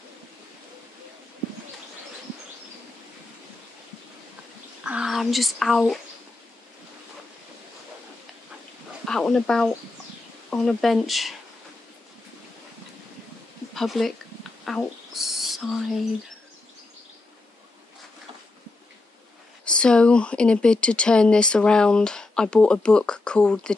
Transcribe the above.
I'm just out and about on a bench, public, outside. So, in a bid to turn this around, I bought a book called The